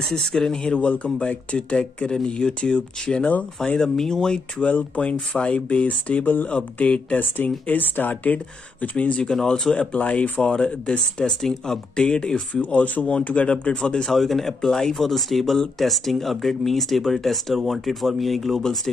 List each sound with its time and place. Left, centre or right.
0.0 s speech: centre
0.7 s speech: left
4.6 s speech: left
7.2 s speech: left
8.9 s speech: left
9.9 s speech: left
10.5 s speech: left
12.6 s speech: left
14.0 s speech: centre